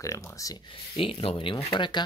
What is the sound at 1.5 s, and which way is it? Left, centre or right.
Speech, left.